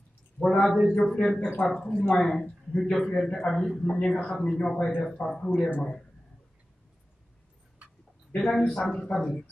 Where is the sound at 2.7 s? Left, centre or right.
Centre.